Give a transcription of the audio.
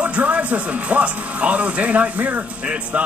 Drive system plus auto day-night mirror. It's the